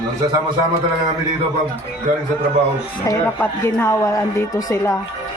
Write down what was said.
Nagsasama-sama talaga kami dito pag galing sa trabaho. Sa hirap at ginhawa, andito sila.